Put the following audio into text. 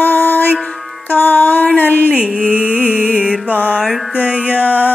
காணல் நீர் வாழ்க்கையாய்.